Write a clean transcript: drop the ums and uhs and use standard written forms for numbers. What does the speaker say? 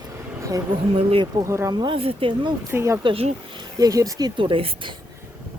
Хай Бог милує по горам лазити. Ну, це я кажу, як гірський турист.